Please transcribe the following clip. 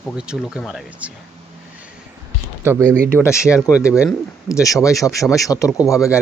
কিছু লোকে মারা গেছে। তবে ভিডিওটা শেয়ার করে দেবেন যে সবাই সবসময় সতর্কভাবে গাড়ি।